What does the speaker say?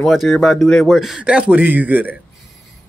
Watch everybody do their work. That's what he's good at.